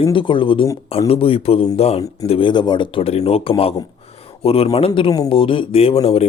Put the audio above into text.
அறிந்து கொள்வதும் அனுபவிப்பதும் தான் இந்த வேத பாடத் தொடரின் நோக்கமாகும். ஒருவர் மனம் திரும்பும்போது தேவன் அவரை